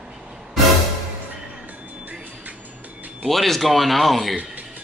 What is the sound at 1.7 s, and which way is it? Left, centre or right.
Train, right.